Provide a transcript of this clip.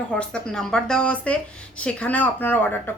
WhatsApp number দেওয়া আছে, সেখানেও আপনারা অর্ডারটা।